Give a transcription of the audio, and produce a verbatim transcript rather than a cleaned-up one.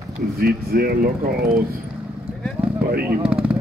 Sieht sehr locker aus bei ihm.